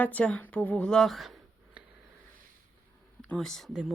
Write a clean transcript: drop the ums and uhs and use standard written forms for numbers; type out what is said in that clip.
По вуглах. Ось, де.